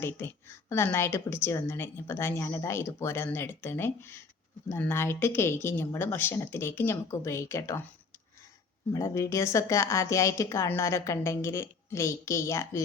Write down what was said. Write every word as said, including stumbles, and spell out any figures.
വേണ്ടിയിട്ട്. അപ്പോൾ നന്നായിട്ട് പിടിച്ച് വന്നിണ്. അപ്പോൾ ഇതാ ഞാനിതാ ഇതുപോലെ ഒന്ന് എടുത്താണ്. നന്നായിട്ട് കഴുകി നമ്മൾ ഭക്ഷണത്തിലേക്ക് നമുക്ക് ഉപയോഗിക്കാം കേട്ടോ. നമ്മളെ വീഡിയോസൊക്കെ ആദ്യമായിട്ട് കാണുന്നവരൊക്കെ ഉണ്ടെങ്കിൽ ലൈക്ക് ചെയ്യുക.